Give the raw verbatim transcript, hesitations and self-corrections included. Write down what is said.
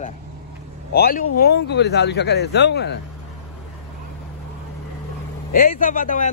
Olha o ronco, gurizada, do jacarezão, cara. Ei, safadão, é.